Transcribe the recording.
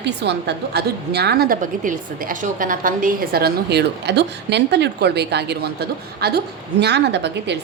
ನೆನಪಿಸುವಂಥದ್ದು, ಅದು ಜ್ಞಾನದ ಬಗ್ಗೆ ತಿಳಿಸ್ತದೆ. ಅಶೋಕನ ತಂದೆಯ ಹೆಸರನ್ನು ಹೇಳು, ಅದು ನೆನಪಲ್ಲಿ ಇಟ್ಕೊಳ್ಬೇಕಾಗಿರುವಂಥದ್ದು, ಅದು ಜ್ಞಾನದ ಬಗ್ಗೆ ತಿಳಿಸ್ತದೆ.